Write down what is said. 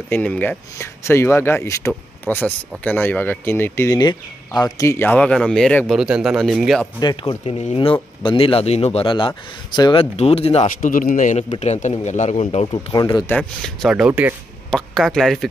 ನಿಮಗೆ. ಸೊ ಇವಾಗ ಇಷ್ಟು ಪ್ರೊಸೆಸ್, ಓಕೆನಾ? ಇವಾಗ ಅಕ್ಕಿನ ಇಟ್ಟಿದ್ದೀನಿ. ಆ ಅಕ್ಕಿ ಯಾವಾಗ ನಮ್ಮ ಏರಿಯಾಗೆ ಬರುತ್ತೆ ಅಂತ ನಾನು ನಿಮಗೆ ಅಪ್ಡೇಟ್ ಕೊಡ್ತೀನಿ. ಇನ್ನೂ ಬಂದಿಲ್ಲ, ಅದು ಇನ್ನೂ ಬರಲ್ಲ. ಸೊ ಇವಾಗ ದೂರದಿಂದ, ಅಷ್ಟು ದೂರದಿಂದ ಏನಕ್ಕೆ ಬಿಟ್ರಿ ಅಂತ ನಿಮ್ಗೆಲ್ಲರಿಗೂ ಒಂದು ಡೌಟ್ ಉಟ್ಕೊಂಡಿರುತ್ತೆ. ಸೊ ಆ ಡೌಟ್ಗೆ ಪಕ್ಕಾ ಕ್ಲಾರಿಫಿಕೇಶನ್.